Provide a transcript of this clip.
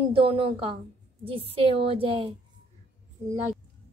दोनों का, जिससे हो जाए। अल्लाह।